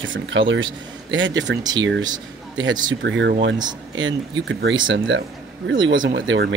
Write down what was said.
Different colors. They had different tiers. They had superhero ones, and you could race them. That really wasn't what they were made.